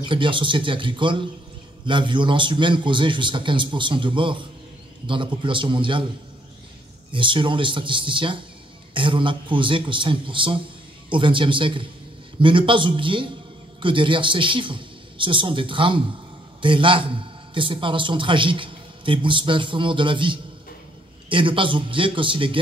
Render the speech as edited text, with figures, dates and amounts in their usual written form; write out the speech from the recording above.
Première société agricole, la violence humaine causait jusqu'à 15% de morts dans la population mondiale. Et selon les statisticiens, elle n'en a causé que 5% au XXe siècle. Mais ne pas oublier que derrière ces chiffres, ce sont des drames, des larmes, des séparations tragiques, des bouleversements de la vie. Et ne pas oublier que si les guerres